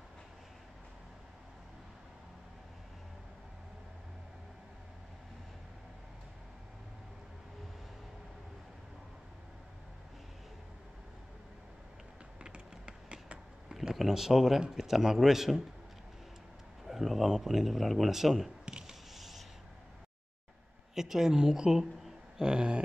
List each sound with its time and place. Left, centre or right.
12.4 s typing: right
13.9 s a man's voice: centre
16.8 s a man's voice: centre
18.7 s a sound: centre
19.1 s rub: centre
20.9 s speech: centre